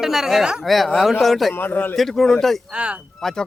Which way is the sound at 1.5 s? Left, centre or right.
Left.